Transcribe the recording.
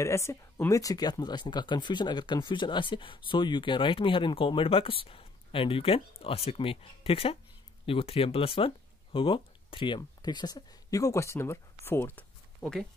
اَسہِ۔ اُمید چھِ کہِ اَتھ منٛز آسہِ نہٕ کانٛہہ کنفیوٗجن۔ اگر کنفیوٗجن آسہِ، so you can write me here in comment box and you can ask me. ٹھیٖک چھا؟ یہِ گوٚو 3m plus 1، ہُہ گوٚو 3m۔ ٹھیٖک چھا سا؟ یہِ گوٚو question number fourth. Okay.